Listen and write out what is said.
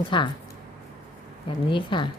ค่ะ แบบนี้ค่ะ